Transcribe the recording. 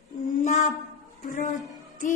Напроти.